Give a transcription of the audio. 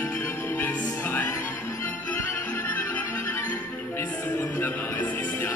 Kürbiswein. Du bist so wunderbar, es ist ja